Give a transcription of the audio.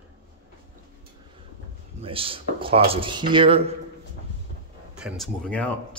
Nice closet here. Tenants moving out.